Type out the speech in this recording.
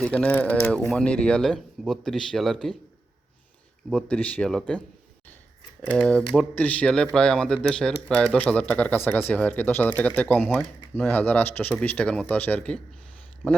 এখানে ওমানি রিয়ালে 32 রিয়াল আর কি, 32 রিয়াল। ওকে, 32 রিয়ালে প্রায় আমাদের দেশের প্রায় 10,000 টাকার কাছাকাছি হয় আর কি। 10,000 টাকাতে কম হয়, 9,820 টাকার মতো আসে আর কি। মানে।